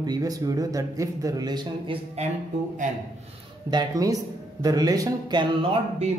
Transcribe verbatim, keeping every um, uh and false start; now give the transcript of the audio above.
Previous video that if the relation is m to n, that means the relation cannot be.